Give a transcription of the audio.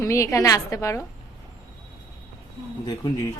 তুমি এখানে আসতে পারো। দেখুন জিনিস।